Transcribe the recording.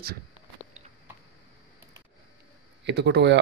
එතකොට ඔයා.